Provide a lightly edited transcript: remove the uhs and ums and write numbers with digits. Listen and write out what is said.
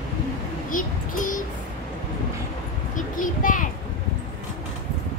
Idli pan.